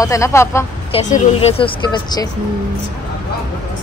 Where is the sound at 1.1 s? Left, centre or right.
Centre.